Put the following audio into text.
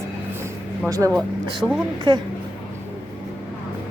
Можливо, шлунки.